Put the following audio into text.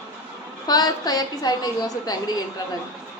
First ಕೈ ಹಾಕಿ ಸ್ಯಾರಿನ ಇದು ಅನ್ಸುತ್ತೆ ಅಂಗಡಿಗೆ ಎಂಟ್ರಾದಾಗ.